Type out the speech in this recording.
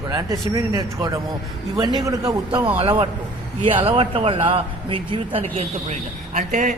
అంటే స్విమ్మింగ్ నేర్చుకోవడము, ఇవన్నీ కూడా ఉత్తమ అలవాట్లు. ఈ అలవాట్ల వల్ల మీ జీవితానికి ఎంత ప్రయోజనం అంటే.